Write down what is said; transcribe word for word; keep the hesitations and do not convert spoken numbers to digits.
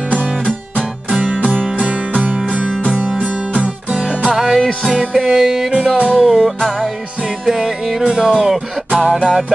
愛しているの、愛しているの、あなた。